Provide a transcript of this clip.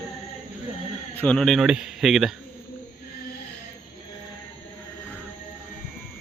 So ನೋಡಿ ನೋಡಿ ಹೇಗಿದೆ.